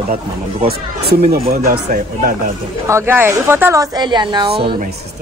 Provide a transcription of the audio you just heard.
That mama, because so many of them outside or that. Okay, if you tell us earlier now. Sorry, my sister.